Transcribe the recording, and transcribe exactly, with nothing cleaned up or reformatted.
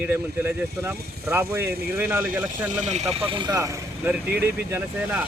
తెలియజేస్తున్నాము. రాబోయే ఇరవై నాలుగు ఎలక్షన్లో మేము తప్పకుండా మరి టీడీపీ, జనసేన.